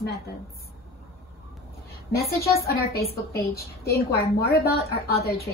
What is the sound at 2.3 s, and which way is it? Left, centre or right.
Speech, left.